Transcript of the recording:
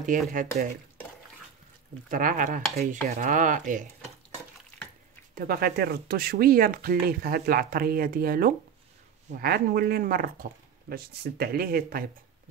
ديال هاد الضراع راه كيجي رائع. دابا غادي نردو شوية نقليه في هاد العطريه ديالو وعاد نولي نمرقو باش تسد عليه يطيب.